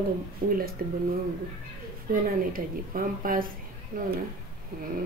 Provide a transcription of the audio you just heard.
Huyu last born wangu huyo naye anahitaji pampers, unaona.